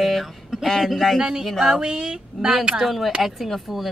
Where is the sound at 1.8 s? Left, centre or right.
Right.